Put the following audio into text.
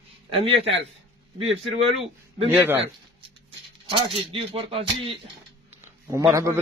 100,000 بيه بسروالو ب 100,000. هاكي ديو partager. ومرحبا.